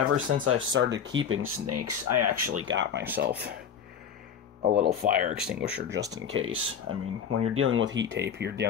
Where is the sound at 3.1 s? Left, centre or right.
Right.